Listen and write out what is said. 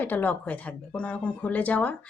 এটা লক হয়ে থাকবে, কোনো রকম খুলে যাওয়া।